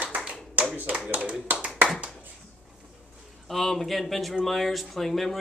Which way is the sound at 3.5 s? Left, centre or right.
Centre.